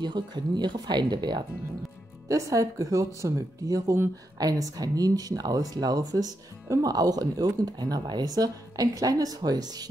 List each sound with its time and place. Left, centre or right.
0.0 s speech: right
2.2 s speech: right
4.4 s speech: right